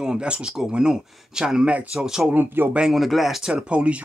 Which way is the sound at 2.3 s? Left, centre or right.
Right.